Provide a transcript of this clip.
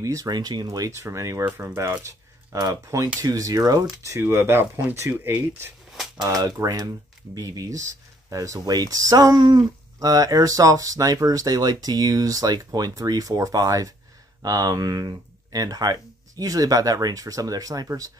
BBs ranging in weights from anywhere from about 0.20 to about 0.28 gram BBs. That is a weight. Some airsoft snipers, they like to use like 0.345 and high, usually about that range for some of their snipers.